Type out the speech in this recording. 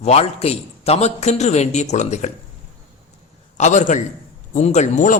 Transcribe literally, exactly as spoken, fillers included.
வாழ்க்கை தமக்கென்று வேண்டிய குழந்தைகள். அவர்கள் உங்கள் மூலம்.